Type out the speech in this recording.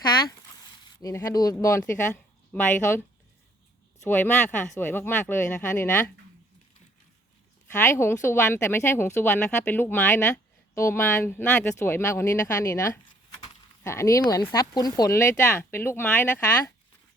คะ นี่นะคะ ดูบอลสิคะใบเขา สวยมากค่ะ สวยมากๆเลยนะคะ นี่นะ ขายหงสุวรรณแต่ไม่ใช่หงสุวรรณนะคะ เป็นลูกไม้นะโตมาน่าจะสวยมากกว่านี้นะคะ นี่นะ ค่ะ อันนี้เหมือนซับพุ้นผลเลยจ้ะเป็นลูกไม้นะคะ